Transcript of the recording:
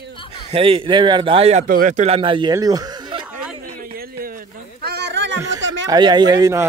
Hey, de verdad, y a todo esto la Nayeli. Agarró la moto Memo. Ahí vino.